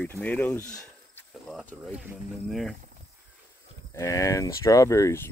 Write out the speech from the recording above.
Tomatoes, got lots of ripening in there. And the strawberries.